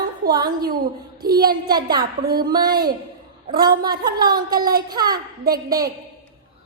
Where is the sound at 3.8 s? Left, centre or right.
Centre.